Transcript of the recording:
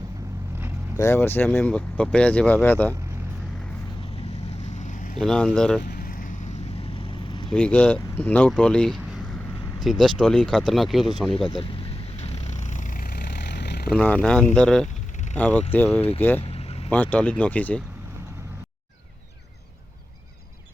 ગયા વર્ષે અમે પપૈયા જે વાવ્યા હતા એના અંદર વીઘે 9 ટોલીથી 10 ટોલી ખાતર નાખ્યું હતું, સોની ખાતર. અને આના અંદર આ વખતે હવે વીઘે 5 ટોલી જ નાખી છે.